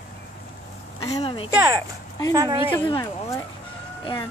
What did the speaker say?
I have my makeup. Yeah. I have my makeup in my wallet, and.